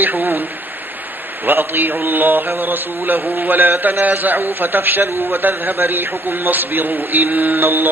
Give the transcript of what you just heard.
وأطيعوا الله ورسوله ولا تنازعوا فتفشلوا وتذهب ريحكم واصبروا إن الله.